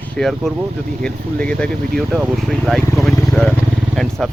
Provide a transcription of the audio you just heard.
Share করব। যদি helpful লেগে থাকে ভিডিওটা, অবশ্যই like, comment and.